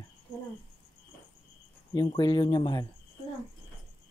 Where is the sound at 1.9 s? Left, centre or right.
Centre.